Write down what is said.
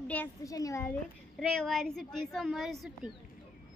Day असतो शनिवारी, रविवारी सुट्टी, सोमवारी सुट्टी.